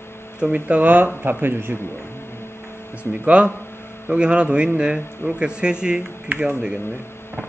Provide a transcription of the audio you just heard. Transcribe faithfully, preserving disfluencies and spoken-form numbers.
좀 이따가 답해 주시고요. 됐습니까? 여기 하나 더 있네. 이렇게 셋이 비교하면 되겠네.